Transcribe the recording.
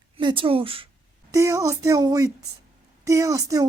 Meteor. Der Asteroid. Der Asteroid.